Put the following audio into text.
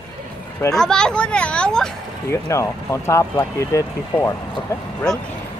Ready? Abajo de agua? No, on top like you did before. Okay, ready? Okay.